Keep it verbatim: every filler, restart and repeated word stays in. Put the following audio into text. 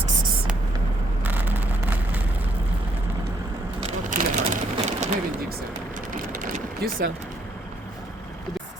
От хуліган. Де він дівся? Кіса. Куди?